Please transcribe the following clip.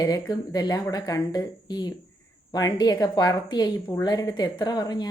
തിരക്കും ഇതെല്ലാം കൂടെ കണ്ട് ഈ വണ്ടിയൊക്കെ പറത്തിയ ഈ പിള്ളേരുടെ അടുത്ത് എത്ര പറഞ്ഞാൽ.